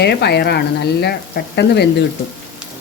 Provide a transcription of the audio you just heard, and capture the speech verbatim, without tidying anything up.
പയറാണ്, നല്ല പെട്ടെന്ന് വെന്ത് കിട്ടും.